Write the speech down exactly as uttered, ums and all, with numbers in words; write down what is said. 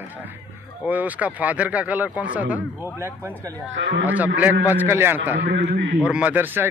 और उसका फादर का कलर कौन सा था? वो ब्लैक पंच कल्याण। अच्छा, ब्लैक पंच कल्याण था। और मदर साइड?